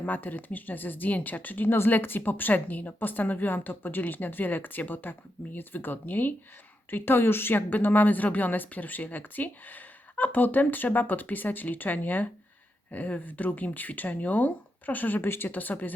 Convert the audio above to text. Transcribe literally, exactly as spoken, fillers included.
Tematy rytmiczne ze zdjęcia, czyli no z lekcji poprzedniej. No postanowiłam to podzielić na dwie lekcje, bo tak mi jest wygodniej. Czyli to już jakby no mamy zrobione z pierwszej lekcji, a potem trzeba podpisać liczenie w drugim ćwiczeniu. Proszę, żebyście to sobie